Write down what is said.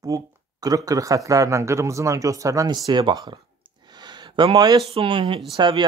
Bu qırıq-qırıq xətlərlə, qırmızı ilə göstərilən hissəyə baxırıq. Və Maestrumun səviyyəsi.